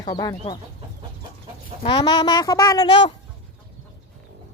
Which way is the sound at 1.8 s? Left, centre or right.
Centre.